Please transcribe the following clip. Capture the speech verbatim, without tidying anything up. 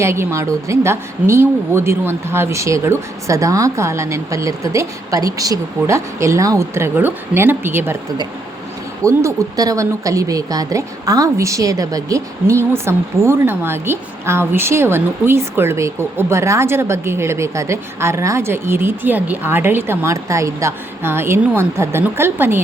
ಮಾಡೋದ್ರಿಂದ ನೀವು ಓದಿರುವಂತಹ ವಿಷಯಗಳು ಸದಾಕಾಲ ನೆನಪಲ್ಲಿರ್ತದೆ. ಪರೀಕ್ಷೆಗೂ ಕೂಡ ಎಲ್ಲ ಉತ್ತರಗಳು ನೆನಪಿಗೆ ಬರ್ತದೆ. ಒಂದು ಉತ್ತರವನ್ನು ಕಲಿಬೇಕಾದರೆ ಆ ವಿಷಯದ ಬಗ್ಗೆ ನೀವು ಸಂಪೂರ್ಣವಾಗಿ ಆ ವಿಷಯವನ್ನು ಊಹಿಸ್ಕೊಳ್ಬೇಕು. ಒಬ್ಬ ರಾಜರ ಬಗ್ಗೆ ಹೇಳಬೇಕಾದ್ರೆ ಆ ರಾಜ ಈ ರೀತಿಯಾಗಿ ಆಡಳಿತ ಮಾಡ್ತಾ ಇದ್ದ ಎನ್ನುವಂಥದ್ದನ್ನು ಕಲ್ಪನೆ.